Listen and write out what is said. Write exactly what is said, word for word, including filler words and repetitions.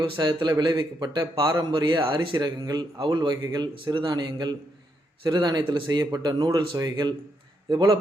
விவசாயத்தில் விளைவிக்கப்பட்ட பாரம்பரிய அரிசி ரகங்கள், அவுல் வகைகள், சிறுதானியங்கள், சிறுதானியத்தில் செய்யப்பட்ட நூடுல்ஸ் வகைகள், இதுபோல்.